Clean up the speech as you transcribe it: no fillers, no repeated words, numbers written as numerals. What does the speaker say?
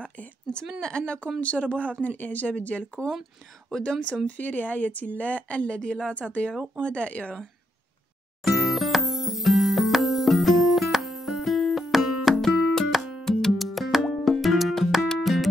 رائع. نتمنى انكم تجربوها وتنال الإعجاب ديالكم، ودمتم في رعاية الله الذي لا تضيع ودائعه.